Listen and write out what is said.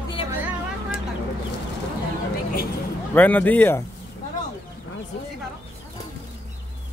Buenos días.